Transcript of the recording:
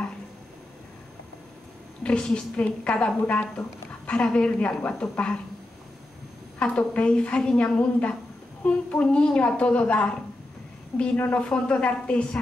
Rexistrei cada burato para ver de algo atopar. Atopei fariña munda, un puñiño a todo dar. Vino no fondo da artexa.